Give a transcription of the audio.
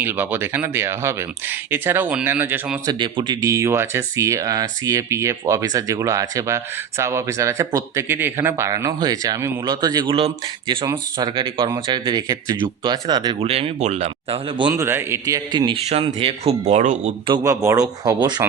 মিল বাবদ এখানে দেওয়া হবে। এছাড়াও অন্যান্য যে সমস্ত ডেপুটি ডিইও আছে, সিএপিএফ অফিসার যেগুলো আছে বা সাব অফিসার আছে, প্রত্যেকেরই এখানে বাড়ানো হয়েছে। আমি মূলত যেগুলো যে সমস্ত সরকারি কর্মচারীদের এক্ষেত্রে যুক্ত আছে তাদেরগুলোই আমি বললাম। তাহলে বন্ধুরা, এটি একটি নিঃসন্দেহে খুব বড় উদ্যোগ বা বড় খবর।